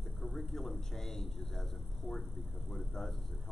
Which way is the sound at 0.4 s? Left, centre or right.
Centre.